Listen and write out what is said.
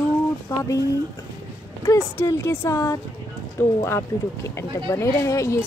Cute भाभी crystal के साथ। तो आप वीडियो के अंत तक बने रहे। ये।